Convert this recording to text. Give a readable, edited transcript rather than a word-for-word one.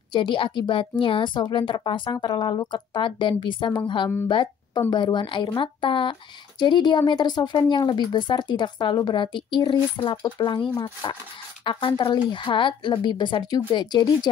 Jadi akibatnya softlens terpasang terlalu ketat dan bisa menghambat pembaruan air mata. Jadi diameter softlens yang lebih besar tidak selalu berarti iris selaput pelangi mata akan terlihat lebih besar juga. Jadi